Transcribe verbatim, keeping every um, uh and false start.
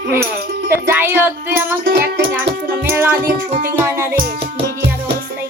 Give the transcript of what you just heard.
তো যাই হোক, তুই আমাকে একটা গান শোনা, মেলা দিন শুটিং হয় না রে, মিডিয়ার অবস্থাই।